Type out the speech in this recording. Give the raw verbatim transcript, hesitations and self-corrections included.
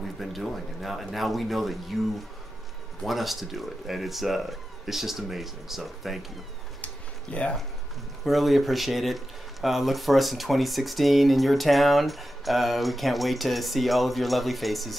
We've been doing, and now and now we know that you want us to do it, and it's uh it's just amazing. So thank you. Yeah, really appreciate it. Uh, look for us in twenty sixteen in your town. Uh, we can't wait to see all of your lovely faces.